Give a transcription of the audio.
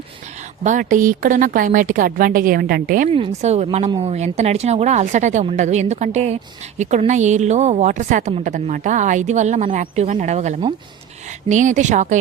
But ఇక్కడున్న క్లైమేట్కి advantage ఏమిటంటే, so మనము ఎంత నడిచినా కూడా అలసట అయితే ఉండదు. ఎందుకంటే ఇక్కడున్న ఎయిర్లో వాటర్ శాతం ఉంటుంది అనమాట. ఆ ఇది వల్ల మనం యాక్టివ్గా నడవగలము. నేనైతే షాక్.